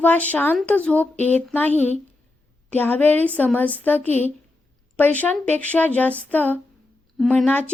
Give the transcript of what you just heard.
शांत झोप येत नाही, त्यावेळी समजतं की पैशांपेक्षा जास्त मनाची.